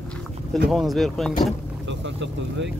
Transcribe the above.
Telefoningizni berib qo'yingchi. 99lik.